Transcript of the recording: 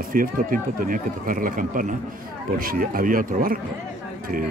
Cierto tiempo tenía que tocar la campana por si había otro barco que